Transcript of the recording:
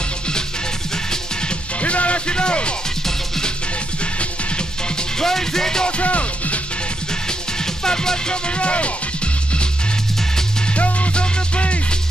You know that you know. Crazy in your town. Bad boy come around. Tones on the bass.